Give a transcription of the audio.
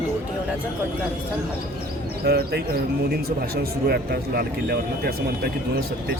दूर ठेवण्याचं कटकारस्थान भाजप. ताई, मोदींचं भाषण सुरू आहे आता लाल किल्ल्यावरनं. ते असं म्हणतात की 2047.